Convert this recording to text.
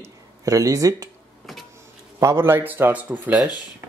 Release it. Power light starts to flash.